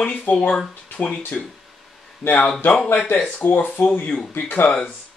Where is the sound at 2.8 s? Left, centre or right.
Left.